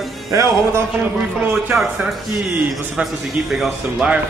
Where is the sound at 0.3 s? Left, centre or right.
Right.